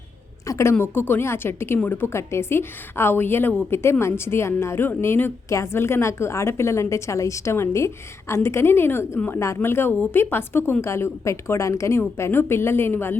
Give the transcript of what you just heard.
అక్కడ మొక్కుకొని ఆ చెట్టుకి ముడుపు కట్టేసి ఆ ఉయ్యాల ఊపితే మంచిది అన్నారు. నేను క్యాజువల్గా నాకు ఆడపిల్లలంటే చాలా ఇష్టం అండి, అందుకని నేను నార్మల్గా ఊపి పసుపు కుంకాలు పెట్టుకోవడానికని ఊపాను. పిల్లలు లేని వాళ్ళు.